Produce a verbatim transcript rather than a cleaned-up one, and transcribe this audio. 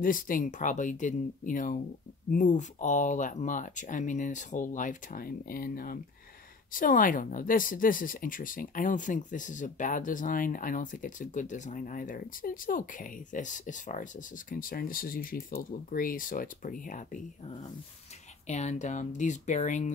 This thing probably didn't, you know, move all that much. I mean, in its whole lifetime. And um, so I don't know. This, this is interesting. I don't think this is a bad design. I don't think it's a good design either. It's, it's okay, this, as far as this is concerned. This is usually filled with grease, so it's pretty happy. Um, and um, these bearings